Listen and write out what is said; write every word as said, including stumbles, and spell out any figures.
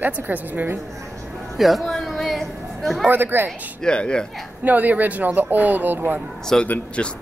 That's a Christmas movie. Yeah. The one with Bill Murray, Or The Grinch. Right? Yeah, yeah. Yeah. No, the original, the old, old one. So then just.